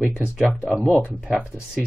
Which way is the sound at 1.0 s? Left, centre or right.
Centre.